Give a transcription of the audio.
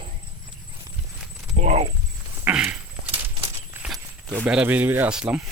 তো বেড়া বেরিয়ে বেরিয়ে আসলাম।